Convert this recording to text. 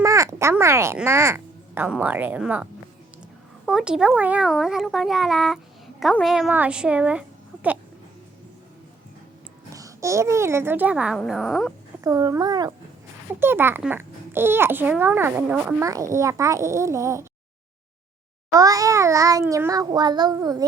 မကောင်းပါတယ်အမကောင်းပါတယ်အမဟိုဒီဘက်ဝင်ရအောင်စားလို့ကောင်းကြလားကောင်းတယ်အမရှယ်ပဲဟုတ်ကဲ့အေးသေးလည်းတော့ကြပါအောင်နော်ကိုမတို့ဟုတ်ကဲ့ပါအမအေးရရင်ကောင်းတာပဲနော်အမအေးအေးကဘာအေးအေးလဲအော်အဲ့လားညီမဟိုကလို့လို့။